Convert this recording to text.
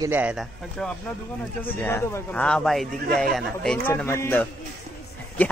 के लिए आया था. अच्छा, अपना दुकान अच्छे से दिखा दो भाई. हाँ भाई, दिख जाएगा ना, टेंशन मत लो.